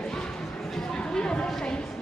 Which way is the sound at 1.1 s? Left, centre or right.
Centre.